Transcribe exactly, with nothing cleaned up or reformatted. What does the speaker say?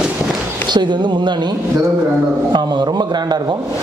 So இது வந்து முந்தானி. இதெல்லாம் கிராண்டாக இருக்கும். ஆமாங்க, ரொம்ப கிராண்டாக இருக்கும்.